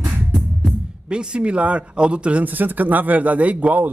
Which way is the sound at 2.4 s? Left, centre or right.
Right.